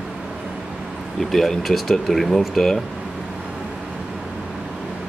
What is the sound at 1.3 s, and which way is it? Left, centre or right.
Speech, centre.